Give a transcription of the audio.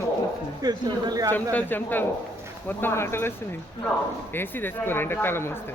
చెమటలు చెమటలు మొత్తం మంటలు వస్తున్నాయి. ఏసీ తెచ్చుకోరు ఎండాకాలం వస్తే.